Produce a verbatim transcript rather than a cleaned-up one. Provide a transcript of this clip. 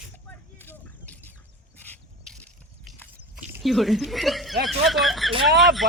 લે, ચો દોડ- લે.